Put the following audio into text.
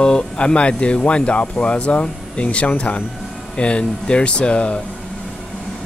So I'm at the Wanda Plaza in Xiangtan, and there's a